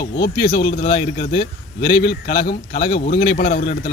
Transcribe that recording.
OPS அவர்களிடத்தில் தான் இருக்கிறது. விரைவில் கழக ஒருங்கிணைப்பாளர் அவர்களிடத்தில்.